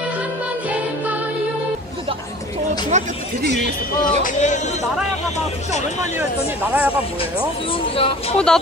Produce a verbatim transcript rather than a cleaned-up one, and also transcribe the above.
저 중학교 때 되게 유행했었거든요. 그래서 나라야 가방 진짜 오랜만이에요 했더니 나라야가 뭐예요? 죄송합니다. 어, 나도.